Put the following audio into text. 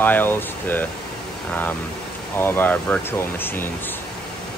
Files to all of our virtual machines.